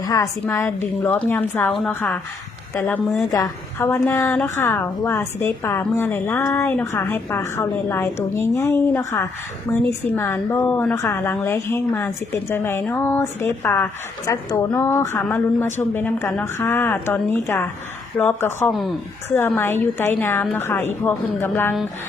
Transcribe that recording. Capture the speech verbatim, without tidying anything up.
ค่ะสิมาดึงลอบยามเช้าเนาะค่ะ แต่ละมื้อกะภาวนาเนาะค่ะ ว่าสิได้ปลาเมื่อหลายๆเนาะค่ะ ให้ปลาเข้าหลายๆตัวใหญ่ๆเนาะค่ะ มื้อนี้สิมานบ่เนาะค่ะหลังแรกแห้งมานสิเป็นจังไดเนาะสิได้ปลาจักโตเนาะค่ะ มาลุ้นมาชมไปนำกันเนาะค่ะ ตอนนี้กะลอบกับข้องเครือไม้อยู่ใต้น้ำเนาะค่ะอีพ่อเพิ่นกำลัง